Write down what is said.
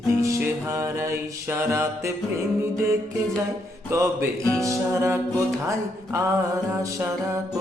দিশেহারা ইশারাতে প্রেমী ডেকে যায়, তবে ইশারা কোথায় আর আশারা?